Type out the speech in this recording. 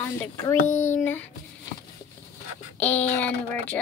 On the green, and we're